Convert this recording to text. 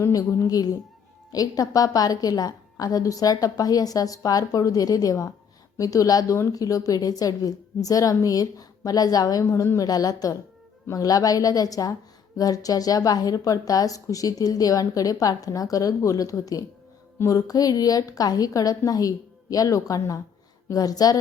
निघून गेली. एक टप्पा पार केला, आता दुसरा टप्पाही असाच पार पडू दे रे देवा. मी तुला 2 किलो पेढे चढवील, जर अमीर मला जावई म्हणून मिळाला तर. मंगलाबाईला त्याच्या घरच्याच्या बाहेर पडताच खुशीतील देवांकडे प्रार्थना करत बोलत होती. मूर्ख, इडियट, काही कळत नाही या लोकांना. घरचा.